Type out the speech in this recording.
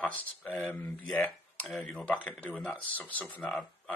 past year. You know, back into doing that, something that I